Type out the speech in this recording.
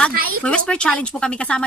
Whisper challenge po kami kasama.